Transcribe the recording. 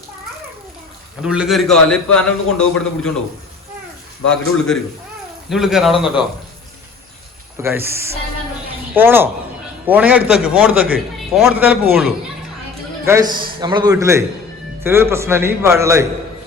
അത് ഉള്ളിൽ കയറിക്കോ, അല്ലെ ഇപ്പൊ എന്നെ ഒന്ന് കൊണ്ടുപോകും, ഇവിടുന്ന് പിടിച്ചോണ്ട് പോകും. ബാക്കിയുടെ ഉള്ളിൽ കയറിക്കോ. ഇനി ഉള്ളിൽ കയറാം, അവിടെ കേട്ടോ. ഗൈസ്, പോണോ? പോണെങ്കിൽ അടുത്തേക്ക് ഫോൺ എടുത്തേക്ക്, ഫോൺ എടുത്തിട്ടാലേ പോവുള്ളൂ. ഗൈസ്, നമ്മളെ വീട്ടിലേ ചെറിയൊരു പ്രശ്നമാണ് ഈ വെള്ളേ.